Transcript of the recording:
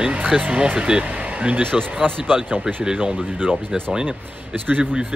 Ligne. Très souvent, c'était l'une des choses principales qui empêchait les gens de vivre de leur business en ligne. Et ce que j'ai voulu faire,